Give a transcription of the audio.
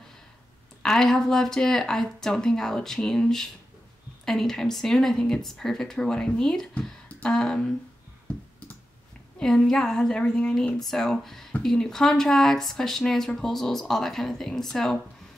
I have loved it. I don't think I will change anytime soon. I think it's perfect for what I need. And yeah, it has everything I need. So you can do contracts, questionnaires, proposals, all that kind of thing. So